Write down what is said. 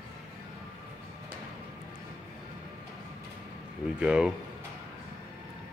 Here we go.